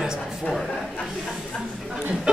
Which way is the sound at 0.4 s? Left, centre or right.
Centre.